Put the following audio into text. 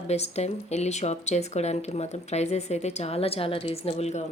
Best time వెళ్ళి shop చేసుకోవడానికి మాత్రం. ప్రైజెస్ అయితే చాలా చాలా రీజనబుల్గా.